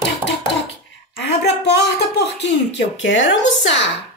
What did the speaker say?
Toc, toc, toc. Abra a porta, porquinho, que eu quero almoçar.